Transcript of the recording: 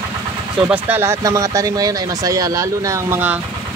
So basta lahat ng mga tanim ngayon ay masaya, lalo na ang mga